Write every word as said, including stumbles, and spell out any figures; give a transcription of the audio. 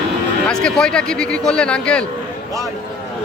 আজকে কয়টা কি বিক্রি করলেন আঙ্কেল?